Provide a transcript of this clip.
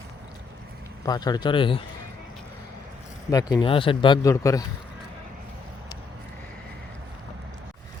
પાછળ ચરે છે, બાકીની આ સાઈડ ભાગદોડ કરે.